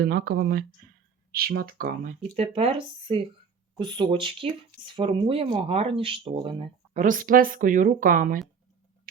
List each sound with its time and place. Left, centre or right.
0.0 s speech: right
2.3 s speech: right